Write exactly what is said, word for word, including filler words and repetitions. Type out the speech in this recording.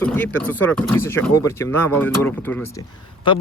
І п'ятсот сорок тисяч обертів на вал відбору потужності.